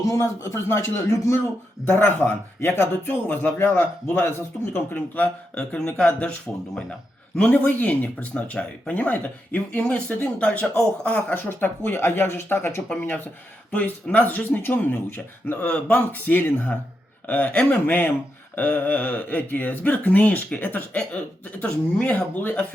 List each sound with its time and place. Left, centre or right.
0.1 s speech: left
1.8 s speech: left; by 6.3 s centre
7.3 s speech: left
11.3 s speech: left